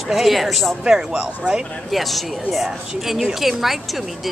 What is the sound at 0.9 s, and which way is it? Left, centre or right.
Speech, centre.